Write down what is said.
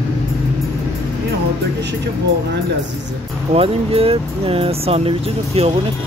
این هات داگشه که واقعا لذیذه. اومدیم یه ساندویچ تو خیابون.